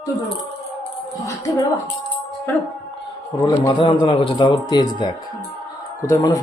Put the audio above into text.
তুই বেরো, হাতে বেরোবা, বেরো। ওর বলে মাথা যন্ত্রণা করছে, তারপর তেজ দেখ কোথায় মানুষ।